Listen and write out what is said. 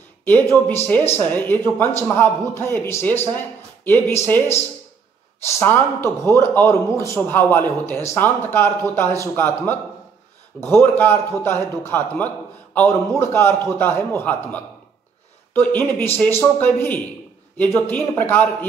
ये जो विशेष है, ये जो पंच महाभूत हैं, ये विशेष हैं। ये विशेष शांत, घोर और मूढ़ स्वभाव वाले होते हैं। शांत का अर्थ होता है सुखात्मक, घोर का अर्थ होता है दुखात्मक और मूढ़ का अर्थ होता है मोहात्मक। तो इन विशेषों के भी ये जो तीन प्रकार,